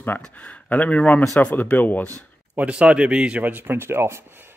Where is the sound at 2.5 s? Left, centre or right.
Right.